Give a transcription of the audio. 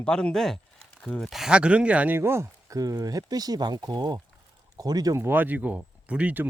빠른데 다 그런 게 아니고 햇빛이 많고 골이 좀 모아지고 물이 좀.